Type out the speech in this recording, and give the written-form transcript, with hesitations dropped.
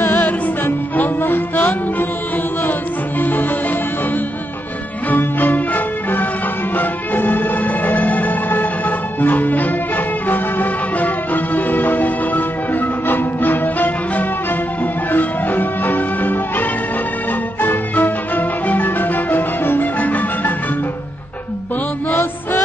Allah'tan bulasın. Bana.